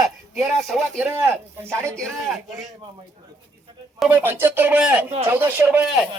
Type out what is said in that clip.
13, 13.25, 13.5 रुपये, 75 रुपये, 1400 रुपये.